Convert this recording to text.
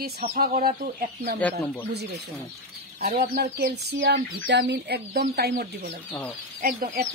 চাফা কৰাটো এক নম্বৰ। বুজি পাইছো। আৰু আপোনাৰ কেলচিয়াম, ভিটামিন একদম টাইমত দিব লাগিব। একদম।